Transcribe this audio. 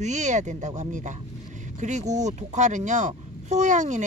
주의해야 된다고 합니다. 그리고 독활은요, 소양인의